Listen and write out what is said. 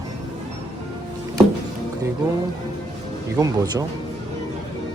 그리고 이건 뭐죠?